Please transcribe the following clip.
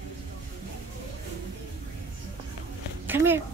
Come here.